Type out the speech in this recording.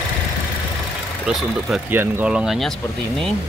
Terus untuk bagian kolongannya seperti ini.